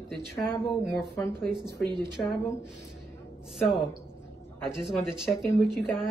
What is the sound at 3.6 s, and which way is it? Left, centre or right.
A woman's voice, centre.